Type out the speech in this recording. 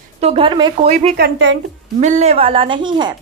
तो घर में कोई भी कंटेंट मिलने वाला नहीं है।